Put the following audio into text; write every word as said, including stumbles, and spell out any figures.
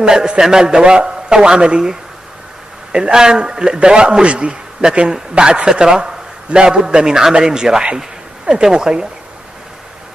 إما استعمال دواء أو عملية. الآن الدواء مجدي، لكن بعد فترة لا بد من عمل جراحي، أنت مخير.